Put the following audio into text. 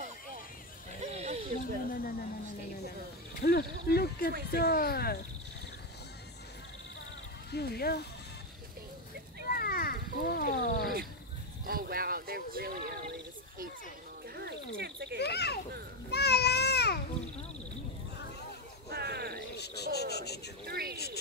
No, no, no, no, no, no, no, no, no. Look at that. Julia. Wow. Oh wow, they're really early. There's heaps going on. 10 seconds. 5, 4, 3.